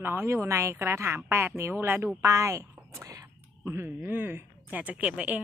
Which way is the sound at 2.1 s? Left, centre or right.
Right.